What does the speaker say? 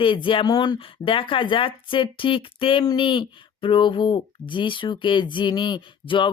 যেমন দেখা যাচ্ছে, ঠিক তেমনি প্রভু যিশুকে, যিনি।